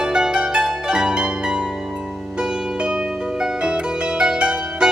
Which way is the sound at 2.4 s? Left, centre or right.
Right.